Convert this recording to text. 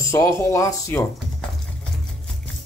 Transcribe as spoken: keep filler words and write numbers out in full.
Só rolar assim, ó.